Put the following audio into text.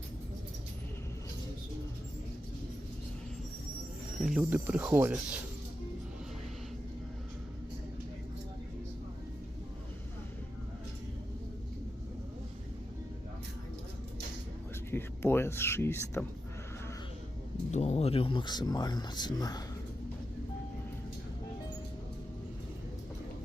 І люди приходять. Ось такий пояс 6 там доларів максимальна ціна.